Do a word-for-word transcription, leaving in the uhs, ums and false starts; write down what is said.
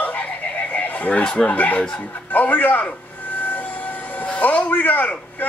Rae Sremmurd, basically. Oh, we got him. Oh, we got him.